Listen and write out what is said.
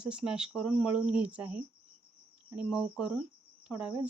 असं स्मॅश करून मळून घ्यायचं आहे आणि मऊ करून थोडा वेळ.